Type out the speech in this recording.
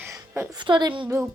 Wczoraj był.